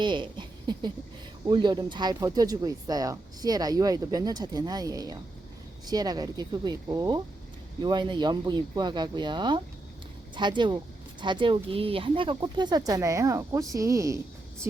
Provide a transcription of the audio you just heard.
올 여름 잘 버텨주고 있어요. 시에라 이 아이도 몇 년차 된 아이예요. 시에라가 이렇게 크고 있고, 이 아이는 연봉 입고 와가고요. 자제옥이 하나가 꽃 폈었잖아요. 꽃이.